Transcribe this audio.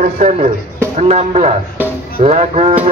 Personil 16 lagu.